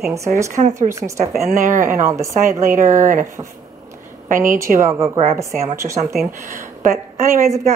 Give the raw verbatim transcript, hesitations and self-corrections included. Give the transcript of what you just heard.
So I just kind of threw some stuff in there, and I'll decide later, and if, if I need to, I'll go grab a sandwich or something. But anyways, I've got